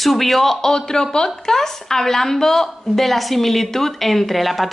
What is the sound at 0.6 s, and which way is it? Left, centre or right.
A man's voice, left.